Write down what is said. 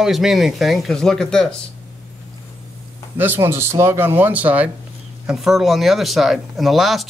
Always mean anything, because look at this. This one's a slug on one side and fertile on the other side. And the last